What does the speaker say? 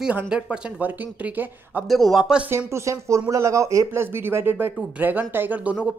100% working trick है। अब देखो वापस same to same formula लगाओ, a plus b divided by 2, dragon tiger दोनों को।